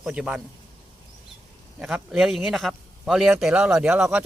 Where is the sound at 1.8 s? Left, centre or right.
Centre.